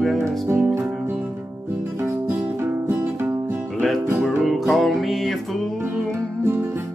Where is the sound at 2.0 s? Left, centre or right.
Right.